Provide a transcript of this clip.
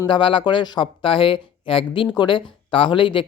সন্ধ্যাবেলা করে সপ্তাহে একদিন করে, তাহলেই।